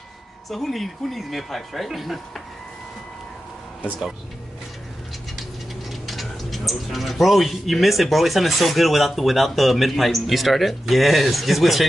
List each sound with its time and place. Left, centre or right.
0.5 s speech: centre
5.9 s speech: centre